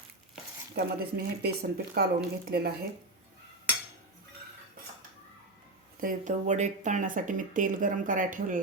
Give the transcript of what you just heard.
त्यामध्येच मी हे बेसन पीठ कालवून घेतलेलं आहे. तर इथं वडे तळण्यासाठी मी तेल गरम करायला ठेवलेलं.